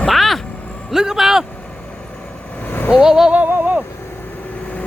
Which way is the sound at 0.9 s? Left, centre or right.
Centre.